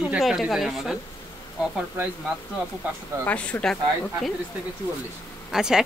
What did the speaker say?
সুন্দর একটা collection. Offer price মাত্র আপু 500 টাকা। 500 টাকা, ওকে। সাইজ 38 থেকে 44। আচ্ছা।